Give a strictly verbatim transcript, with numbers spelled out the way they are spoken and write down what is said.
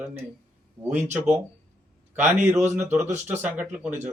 ఊహించబోం. కానీ ఈ రోజున దురదృష్ట సంఘటనలు కొన్ని జరుగుతాయి.